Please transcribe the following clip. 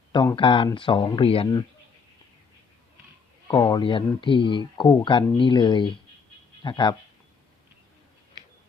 ต้องการสองเหรียญ ก็เหรียญที่คู่กันนี่เลย นะครับ